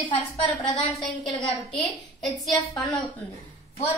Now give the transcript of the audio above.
పరస్పర ప్రధాన సంఖ్యలు కాబట్టి HCF 1 అవుతుంది. 4.